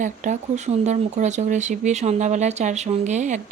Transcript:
একটা খুব সুন্দর মুখরোচক রেসিপি সন্ধ্যাবেলায় চায়ের সঙ্গে।